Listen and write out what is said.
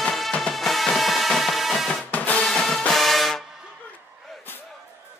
(no speech)